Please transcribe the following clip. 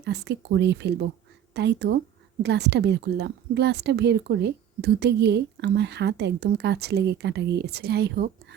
আজকে করেই ফেলবো। তাই তো গ্লাসটা বের করলাম। গ্লাসটা বের করে ধুতে গিয়ে আমার হাত একদম কাচ লেগে কাটা গিয়েছে। যাই হোক।